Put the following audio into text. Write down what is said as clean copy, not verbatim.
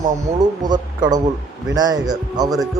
முழு முதற் கடவுள் விநாயகர், அவருக்கு.